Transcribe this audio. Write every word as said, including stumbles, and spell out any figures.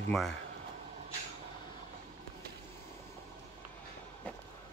Седьмая.